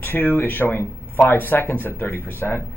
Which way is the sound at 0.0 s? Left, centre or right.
Left.